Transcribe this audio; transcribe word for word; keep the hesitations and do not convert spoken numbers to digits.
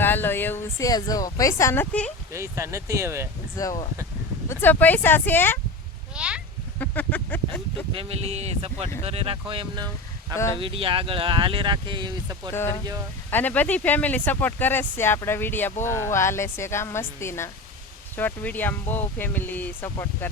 હાલો, એવું છે. જો, પૈસા નથી. પૈસા નથી હવે. જો, પૂછો, પૈસા છે? YouTube family support કરી રાખો એમને, આપણે વિડીયો આગળ હાલે રાખે એવી સપોર્ટ કરજો. અને બધી ફેમિલી સપોર્ટ કરે છે. આપણા વિડીયા બહુ હાલે છે કામ મસ્તીના. શોર્ટ વિડીયામાં બહુ ફેમિલી સપોર્ટ કરે.